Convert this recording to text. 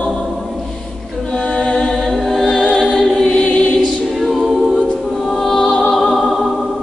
K veličiu.